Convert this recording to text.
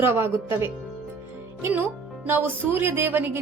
ದೂರವಾಗುತ್ತವೆ. ಇನ್ನು ನಾವು ಸೂರ್ಯದೇವನಿಗೆ.